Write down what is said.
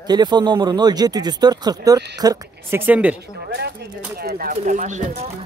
Телефон номеру 0704 44 40 81.